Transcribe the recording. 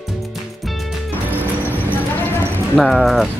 Nah,